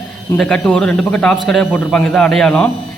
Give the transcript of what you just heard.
இந்த கட்டு வரும். ரெண்டு பக்கம் டாப்ஸ் கடையாக போட்டிருப்பாங்க. இதுதான் அடையாளம்.